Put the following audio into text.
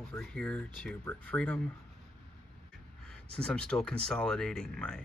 Over here to Brick Freedom. Since I'm still consolidating my